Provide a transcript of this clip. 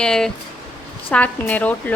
શાક ને રોટલો.